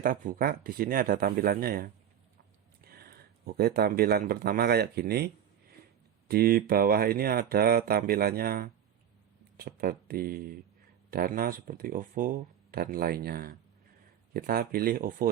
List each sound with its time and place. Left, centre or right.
0.0 s speech: right